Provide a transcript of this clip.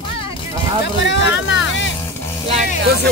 Flaca.